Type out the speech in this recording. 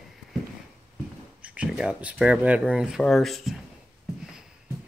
Let's check out the spare bedroom first.